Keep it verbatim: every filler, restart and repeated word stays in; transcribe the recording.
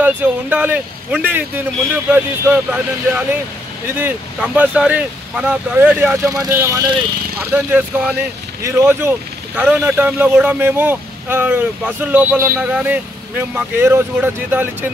కలిసి ఉండాలి, ఉండి దీన్ని ముందుకు తీసుకునే ప్రయత్నం చేయాలి. ఇది కంపల్సరీ మన ప్రైవేట్ యాజమాన్యం అనేది అర్థం చేసుకోవాలి. ఈరోజు కరోనా టైంలో కూడా మేము బస్సుల లోపల ఉన్నా కానీ మేము మాకు ఏ రోజు కూడా జీతాలు ఇచ్చింది.